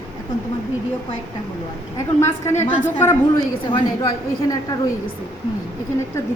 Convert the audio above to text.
এখন তোমার ভিডিও কয়েকটা হলো আর কি। এখন মাঝখানে একটা যোগ করা ভুল হয়ে গেছে, হয় নাই, ওইখানে একটা রয়ে গেছে, এখানে একটা।